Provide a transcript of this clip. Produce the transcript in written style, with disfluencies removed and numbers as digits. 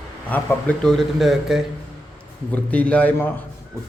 ആ പബ്ലിക് ടോയ്ലറ്റിന്റെയൊക്കെ വൃത്തിയില്ലായ്മ.